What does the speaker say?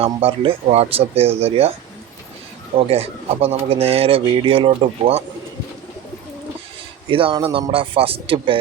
നമ്പറിൽ വാട്സപ്പ് ചെയ്ത് തരിക. ഓക്കെ, അപ്പോൾ നമുക്ക് നേരെ വീഡിയോയിലോട്ട് പോവാം. ഇതാണ് നമ്മുടെ ഫസ്റ്റ്.